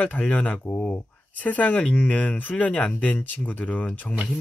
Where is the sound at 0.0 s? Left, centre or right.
Left.